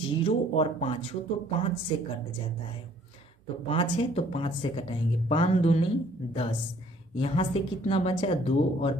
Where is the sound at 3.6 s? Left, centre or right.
Left.